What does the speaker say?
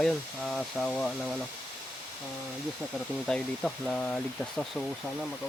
Ayun, sa awa ng ano, Diyos, nakarating tayo dito na ligtas to. So sana maka